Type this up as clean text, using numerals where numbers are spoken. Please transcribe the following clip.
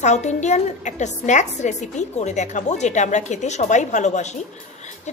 South Indian একটা snacks recipe করে দেখাবো, যেটা আমরা খেতে সবাই ভালোবাসি।